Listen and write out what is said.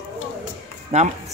Нам.